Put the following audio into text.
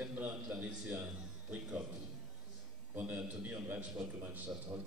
Kendra Claricia Brinkopf von der Turnier- und Reitsportgemeinschaft.